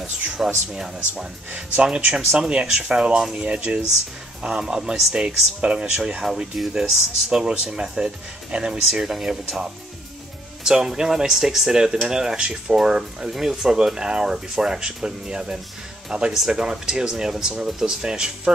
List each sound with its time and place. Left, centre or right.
0.4 s speech: centre
2.1 s speech: centre
6.2 s speech: centre